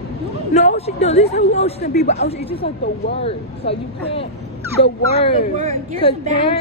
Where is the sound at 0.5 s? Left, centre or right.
Left.